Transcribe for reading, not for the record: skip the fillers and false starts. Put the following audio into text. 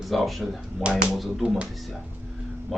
Завжди маємо задуматися.